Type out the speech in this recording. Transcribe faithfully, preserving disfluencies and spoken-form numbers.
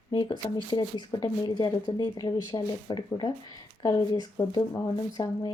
మీకు సమిష్టిగా తీసుకుంటే మేలు జరుగుతుంది. ఇతరుల విషయాలు ఎప్పటికి కూడా కలుగజేసుకోవద్దు. మౌనం సాంగమయం.